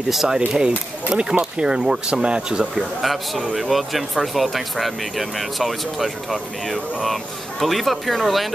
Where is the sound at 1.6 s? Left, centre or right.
Centre.